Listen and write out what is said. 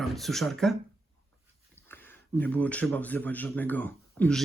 Suszarkę. Nie było trzeba wzywać żadnego inżyniera.